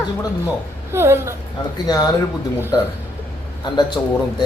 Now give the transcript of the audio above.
ഇവിടെ നിന്നോ, അനക്ക് ഞാനൊരു ബുദ്ധിമുട്ടാണ്. എന്റെ ചോറും.